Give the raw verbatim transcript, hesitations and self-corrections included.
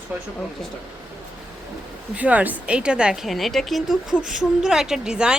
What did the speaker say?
ছয়শো পঞ্চাশ টাকা। ভিউয়ার্স, এইটা দেখেন, এটা কিন্তু খুব সুন্দর একটা ডিজাইন।